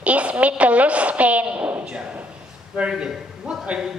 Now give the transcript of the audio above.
It's Mr. Luke's pen. Good job. Very good. What are you